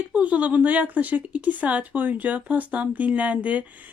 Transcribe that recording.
Buzdolabında yaklaşık 2 saat boyunca pastam dinlendi.